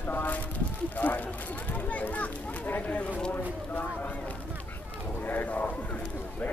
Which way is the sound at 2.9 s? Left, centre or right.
Left.